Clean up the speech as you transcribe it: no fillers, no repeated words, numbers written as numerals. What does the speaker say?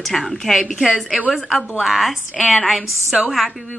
Town, okay? Because it was a blast and I'm so happy we